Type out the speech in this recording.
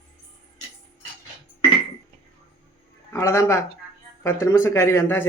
அவ்வளோதான்ப்பா. 10 நிமிஷம் கறி வெந்தால்.